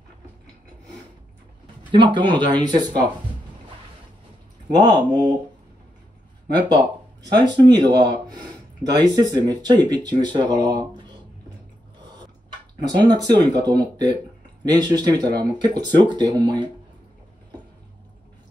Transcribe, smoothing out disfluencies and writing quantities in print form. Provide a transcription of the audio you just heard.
で、まあ今日の第2節か。は、もう、やっぱ、サイスニードは第1節でめっちゃいいピッチングしてたから、まあ、そんな強いんかと思って練習してみたら、もう結構強くて、ほんまに。